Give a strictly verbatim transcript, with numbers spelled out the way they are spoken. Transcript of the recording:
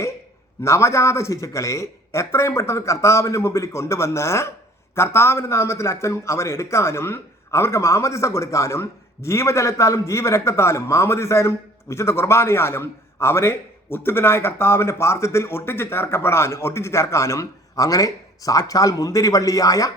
നവജാത ശിശുക്കളെ എത്രയും പെട്ടെന്ന് കർത്താവിന്റെ മുമ്പിൽ കൊണ്ടുവന്ന് കർത്താവിന്റെ നാമത്തിൽ അച്ഛൻ അവരെ എടുക്കാനും അവർക്ക് മാമോദിസ കൊടുക്കാനും ജീവജലത്താലും ജീവരക്തത്താലും മാമോദിസയാലും വിശുദ്ധ കുർബാനയാലും അവരെ ഉത്ഥിതനായ കർത്താവിന്റെ പാർശ്വത്തിൽ ഒട്ടിച്ചു ചേർക്കപ്പെടാനും ഒട്ടിച്ചു ചേർക്കാനും അങ്ങനെ സാക്ഷാൽ മുന്തിരിവള്ളിയായ.